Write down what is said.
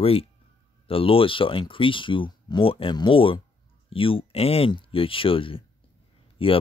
Great. The Lord shall increase you more and more, you and your children. Your